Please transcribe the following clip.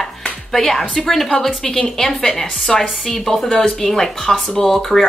But yeah, I'm super into public speaking and fitness, so I see both of those being like possible career